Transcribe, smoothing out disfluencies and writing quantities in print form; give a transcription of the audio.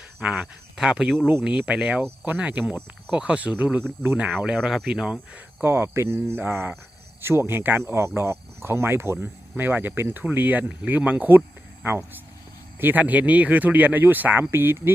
ถ้าพายุลูกนี้ไปแล้วก็น่าจะหมดก็เข้าสู่ฤดูหนาวแล้วนะครับ พี่น้องก็เป็น ช่วงแห่งการออกดอกของไม้ผล ไม่ว่าจะเป็นทุเรียนหรือมังคุดเอา ที่ท่านเห็นนี้คือทุเรียนอายุ 3 ปีนี่